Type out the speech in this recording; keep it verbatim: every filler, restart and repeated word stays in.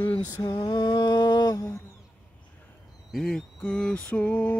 사랑 이끄소.